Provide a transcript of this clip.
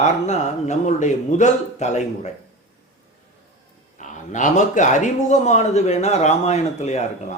யாருன்னா நம்மளுடைய முதல் தலைமுறை. நமக்கு அறிமுகமானது வேணா ராமாயணத்திலையா இருக்கலாம்.